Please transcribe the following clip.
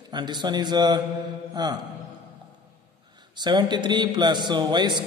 And this one is 73 plus y.